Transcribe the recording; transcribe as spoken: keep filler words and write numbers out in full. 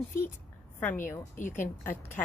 Feet from you. You can uh, catch.